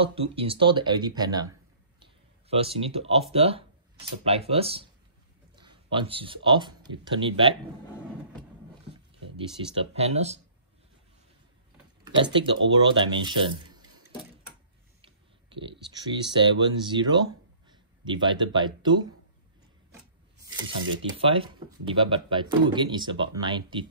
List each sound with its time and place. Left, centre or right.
0.0 s speech: centre
2.5 s speech: centre
9.8 s speech: centre
12.0 s speech: centre
16.6 s speech: centre
20.8 s speech: right
21.2 s speech: centre